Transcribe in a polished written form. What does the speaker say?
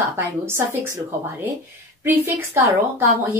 အပိုင်းကို suffix လို့ခေါ်ပါတယ်။ Prefix ကတော့ကာဗွန်အရ